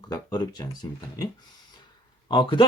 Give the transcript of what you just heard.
그닥 어렵지 않습니다. 그